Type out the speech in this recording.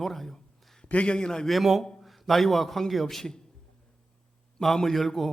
놀아요. 배경이나 외모, 나이와 관계없이 마음을 열고.